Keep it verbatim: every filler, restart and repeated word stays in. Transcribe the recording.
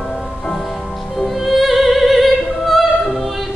Che.